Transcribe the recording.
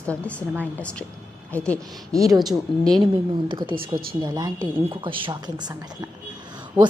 Cinema industry. అయితే ఈరోజు నేను మేము ముందుకు తీసుకొచ్చింది అలాంటి ఇంకొక షాకింగ్ సంఘటన. ఓ